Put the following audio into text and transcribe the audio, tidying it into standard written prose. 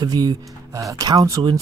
Council.